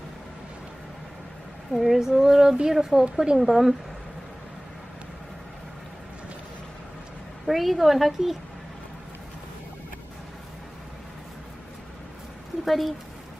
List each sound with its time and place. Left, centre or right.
1.7 s speech: centre
2.0 s a sound: centre
7.4 s a woman's voice: centre
12.6 s speech: centre